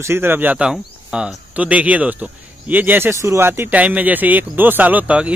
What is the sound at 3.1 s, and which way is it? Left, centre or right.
Speech, right.